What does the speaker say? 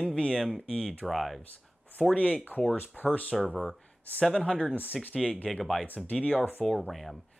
NVMe drives, 48 cores per server, 768 gigabytes of DDR4 RAM,